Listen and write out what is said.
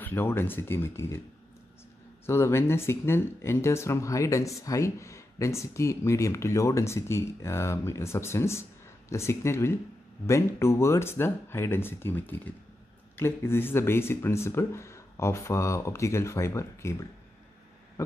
Low density material. So when a signal enters from high density medium to low density substance, the signal will bend towards the high density material. Clear? This is the basic principle of optical fiber cable.